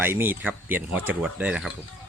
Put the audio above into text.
มีดครับเปลี่ยนหัวจรวดได้นะครับผม